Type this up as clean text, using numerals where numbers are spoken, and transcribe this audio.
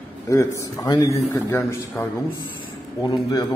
Evet, aynı gün gelmişti kargomuz. 10'unda ya da